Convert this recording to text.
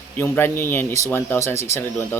Yung brand new niyan is 1,600,